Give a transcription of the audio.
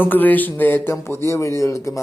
ക്രിയേഷന്റെ ഏറ്റവും പുതിയ വീഡിയോയിലേക്ക്.